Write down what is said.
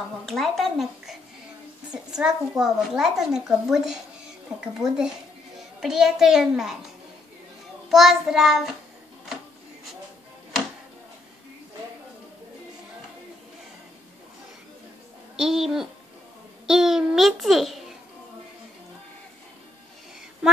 Ovo gleda, svako ko ovo gleda, neka bude prijatelj od mene. Pozdrav! I Mici.